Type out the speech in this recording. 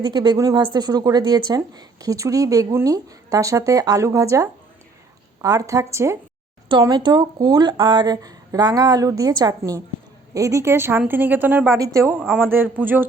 এদিকে বেগুনি ভাজতে শুরু করে দিয়েছেন। খিচুড়ি, বেগুনি, তার সাথে আলু ভাজা, আর থাকছে টমেটো, কুল আর রাঙা আলু দিয়ে চাটনি। এইদিকে শান্তিনিকেতনের বাড়িতেও আমাদের পুজো।